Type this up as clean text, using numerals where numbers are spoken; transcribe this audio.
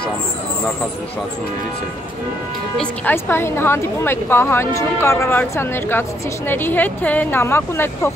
նախազգուշացումներից հետո։ Իսկ այս պահին հանդիպում եք պահանջում կառավարության ներկայացուցիչների հետ, թե նամակ ունեք։